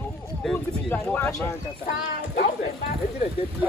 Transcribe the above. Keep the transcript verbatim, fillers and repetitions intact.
Wontumi dwane wahwɛ saa. Ɛnti na da.